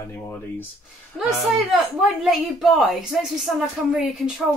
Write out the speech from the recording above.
Any more of these. I'm not saying that won't let you buy, because it makes me sound like I'm really controlling.